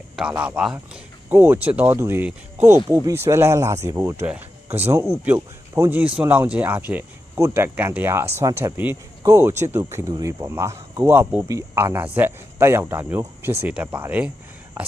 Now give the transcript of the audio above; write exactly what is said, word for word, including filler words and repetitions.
ကာလပါ။ကိုယ့်ကိုချစ်သောသူတွေကိုယ့်ကိုပိုပြီးစွဲလမ်းလာစေဖို့အတွက်ကန်စွန်းဥပြုတ်ဘုန်းကြီးဆွမ်းလောင်းခြင်းအပြင်ကိုယ့်တက်ကံတရားအစွမ်းထက်ပြီးကိုယ့်ကိုချစ်သူခင်သူတွေပေါ်မှာကိုယ်ကပိုပြီးအာနာစက်တက်ရောက်တာမျိုးဖြစ်စေတတ်ပါတယ်။